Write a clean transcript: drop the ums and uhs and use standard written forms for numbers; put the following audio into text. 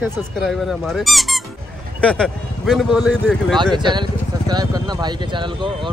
Subscriber है हमारे, बिन बोले ही देख लेते हैं। चैनल सब्सक्राइब करना भाई के चैनल को। और।